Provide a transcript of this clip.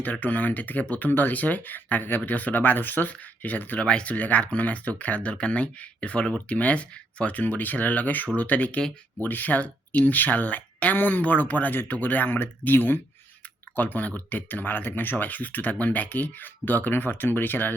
তোরা টুর্নামেন্টের থেকে প্রথম দল হিসেবে ঢাকা ক্যাপিটালস তোরা বাদ হচ্ছস, সেই সাথে তোরা 22 তারিখে আর কোনো ম্যাচ তো খেলার দরকার নাই। এর পরবর্তী ম্যাচ ফরচুন বরিশালের লগে 16 তারিখে বরিশাল ইনশাল্লাহ এমন বড় পরাজয় করে আমরা দিউম কল্পনা করতে পারতেন না। ভালো থাকবেন সবাই, সুস্থ থাকবেন, ব্যাকি দোয়া করবেন ফরচুন বরিশাল।